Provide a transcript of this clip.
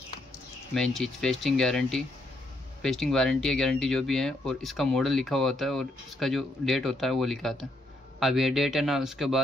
Main चीज़ pasting guarantee, pasting warranty या guarantee जो भी है, और इसका मॉडल लिखा हुआ होता है और इसका जो डेट होता है वो लिखा होता है। अब ये डेट है ना, उसके बाद।